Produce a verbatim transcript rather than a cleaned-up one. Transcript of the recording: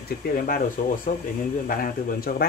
Trực tiếp đến ba đầu số của shop để nhân viên bán hàng tư vấn cho các bác.